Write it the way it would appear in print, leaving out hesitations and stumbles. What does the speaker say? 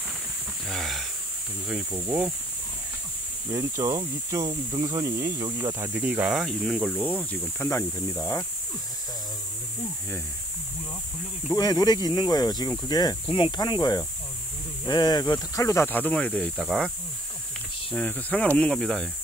자, 동성이 보고 왼쪽 이쪽 능선이 여기가 다 능이가 있는 걸로 지금 판단이 됩니다. 예. 뭐야? 노래기 있는 거예요. 지금 그게 구멍 파는 거예요. 예, 그 칼로 다 다듬어야 돼요, 이따가. 예, 그 상관없는 겁니다. 예.